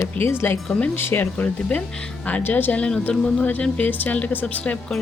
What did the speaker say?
Please like, comment, share করে দিবেন। আর যারা চ্যানেলে নতুন বন্ধু হয়েছেন, প্লিজ চ্যানেলটাকে সাবস্ক্রাইব করে।